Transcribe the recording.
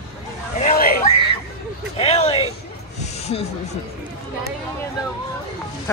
Haley! Haley!